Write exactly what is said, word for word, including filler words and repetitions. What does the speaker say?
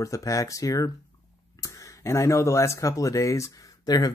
Worth of packs here. And I know the last couple of days there have